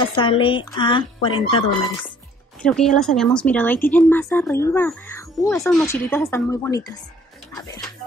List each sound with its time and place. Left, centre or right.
0.0 s speech: centre
2.6 s speech: centre